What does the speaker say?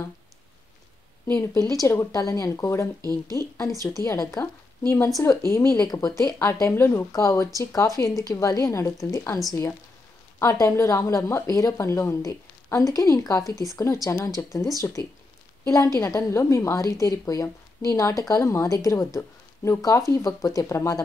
నేను పెళ్లి చెడగొట్టాలని అనుకోవడం ఏంటి అని శృతి అడగ్గా, నీ మనసులో ఏమీ లేకపోతే ఆ టైంలో నువ్వు వచ్చి కాఫీ ఎందుకు ఇవ్వాలి అని అడుగుతుంది అనసూయ. ఆ టైంలో రాములమ్మ వేరే పనిలో ఉంది, అందుకే నేను కాఫీ తీసుకుని వచ్చాను అని చెప్తుంది శృతి. ఇలాంటి నటనలో మేము ఆరితేరిపోయాం, నీ నాటకాలు మా దగ్గర వద్దు, నువ్వు కాఫీ ఇవ్వకపోతే ప్రమాదం.